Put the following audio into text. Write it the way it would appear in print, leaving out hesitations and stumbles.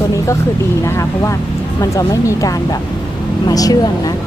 ตัวนี้ก็คือดีนะคะ เพราะว่ามันจะไม่มีการแบบ มาเชื่อมนะ